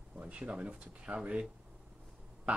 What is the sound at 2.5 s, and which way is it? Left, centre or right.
Speech, right.